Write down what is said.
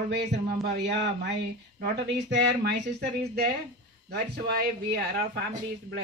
Always remember, yeah, my daughter is there, my sister is there. That's why we are, our family is blessed.